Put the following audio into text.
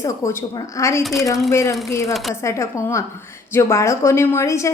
શકો છો, પણ આ રીતે રંગબેરંગી એવા કસાટા પૌવા જો બાળકોને મળી જાય.